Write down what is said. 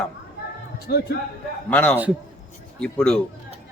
మనం ఇప్పుడు.